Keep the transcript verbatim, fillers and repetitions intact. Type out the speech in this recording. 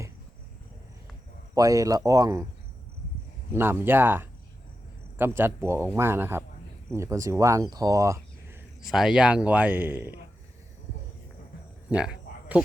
ปล่อยละออง น้ำยา กำจัดปลวกออกมานะครับนี่เพิ่นสิวางท่อ สายยางไว้ เนี่ยทุก